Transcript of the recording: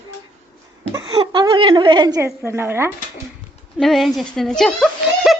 అమ్మగా నువ్వేం చేస్తున్నావురా? నువ్వేం చేస్తున్నావు చెప్పు.